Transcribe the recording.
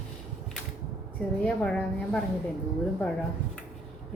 ചെറിയ പഴമാണ്, ഞാൻ പറഞ്ഞില്ലേ എന്തോരം പഴം.